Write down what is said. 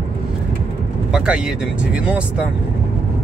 Пока едем 90.